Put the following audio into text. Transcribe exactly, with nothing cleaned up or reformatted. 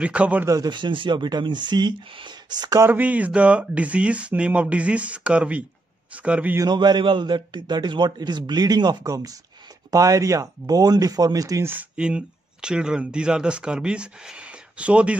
Recover the deficiency of vitamin C. Scurvy is the disease, name of disease, scurvy. Scurvy, you know very well that that is what it is, bleeding of gums. Pyorrhea, bone deformities in children. These are the scurvies. So these